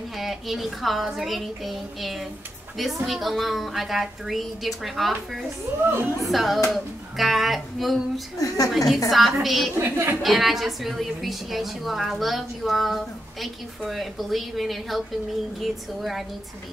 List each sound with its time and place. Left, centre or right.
0.2 s a woman's voice: centre
5.7 s speech: right
6.2 s a woman's voice: centre
8.4 s a woman's voice: left
8.7 s a woman's voice: centre
9.8 s speech: right
10.2 s a woman's voice: centre